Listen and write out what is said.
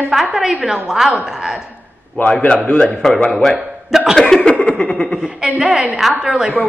The fact that I even allowed that. Well, if you don't do that, you probably run away. And then after, like, we're